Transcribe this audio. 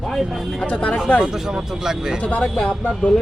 আচ্ছা তারেক ভাই, কত সমর্থক লাগবে? আচ্ছা তারেক ভাই, আপনার দলের।